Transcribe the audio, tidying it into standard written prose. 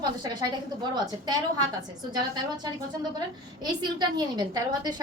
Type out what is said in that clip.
50 টাকা। শাড়িটা কিন্তু বড় আছে, 13 হাত আছে। সো যারা 13 হাত শাড়ি পছন্দ করেন এই সিল্কটা নিয়ে নেবেন। 13 হাতের।